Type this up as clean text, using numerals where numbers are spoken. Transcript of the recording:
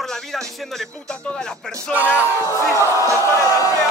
Por la vida diciéndole puta a todas las personas. Sí, el Sole rapea.